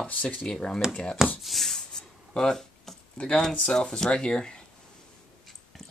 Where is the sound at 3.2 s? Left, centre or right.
Left.